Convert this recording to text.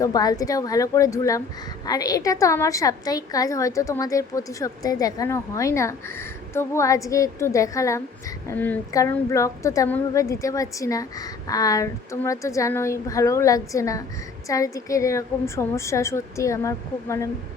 তো বালতিটাও ভালো করে ধুলাম। আর এটা তো আমার সাপ্তাহিক কাজ, হয়তো তোমাদের প্রতি সপ্তাহে দেখানো হয় না, তবু আজকে একটু দেখালাম, কারণ ব্লগ তো তেমনভাবে দিতে পারছি না, আর তোমরা তো জানোই ভালোও লাগছে না, চারিদিকের এরকম সমস্যা সত্যি আমার খুব মানে।